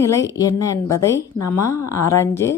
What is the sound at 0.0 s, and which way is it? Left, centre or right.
A woman's voice, centre.